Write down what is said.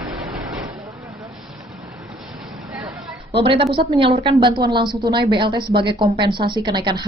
Pemerintah pusat menyalurkan bantuan langsung tunai BLT sebagai kompensasi kenaikan